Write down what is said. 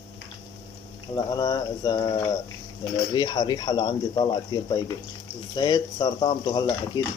هلا أنا إذا يعني الريحة اللي عندي طالعة كتير طيبة، الزيت صار طعمته هلا أكيد.